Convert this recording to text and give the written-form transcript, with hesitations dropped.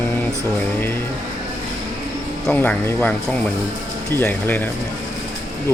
สวย กล้องหลังนี้วางกล้องเหมือนพี่ใหญ่เขาเลยนะครับเนี่ย